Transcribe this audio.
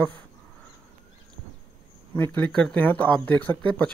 में क्लिक करते हैं तो आप देख सकते हैं।